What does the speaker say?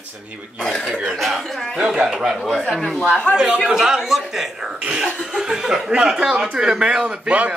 And you would figure it out. Phil got it right away. Well, because I looked at her. You can tell between a male and a female.